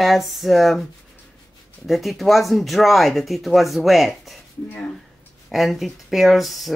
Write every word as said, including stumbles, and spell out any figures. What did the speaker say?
As um, that it wasn't dry, that it was wet. Yeah. And it pairs.